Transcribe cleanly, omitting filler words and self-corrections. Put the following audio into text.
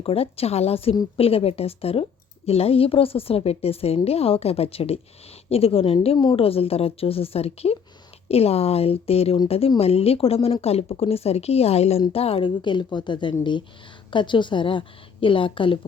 కూడా చాలా సింపుల్గా పెట్టేస్తారు. ఇలా ఈ ప్రాసెస్లో పెట్టేసేయండి ఆవకాయ పచ్చడి. ఇదిగోనండి 3 రోజుల తర్వాత చూసేసరికి ఇలా ఆయిల్ తేరి ఉంటుంది. మళ్ళీ కూడా మనం కలుపుకునేసరికి ఈ ఆయిల్ అంతా అడుగుకి వెళ్ళిపోతుందండి. చూసారా, ఇలా కలుపు.